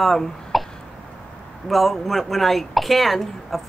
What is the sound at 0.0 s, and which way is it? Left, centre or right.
Speech, centre.